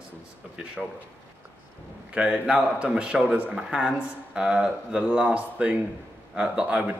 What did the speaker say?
Muscles of your shoulder. Okay, now that I've done my shoulders and my hands, the last thing that I would